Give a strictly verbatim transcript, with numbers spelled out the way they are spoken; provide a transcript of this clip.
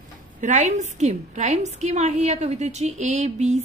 Rhyme scheme. Rhyme scheme आहे या कवितेची ए बी.